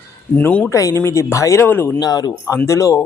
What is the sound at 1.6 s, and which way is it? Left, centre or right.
Speech, left.